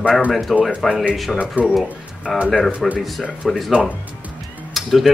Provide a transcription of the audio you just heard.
Environmental and Finalization approval letter for this loan. Due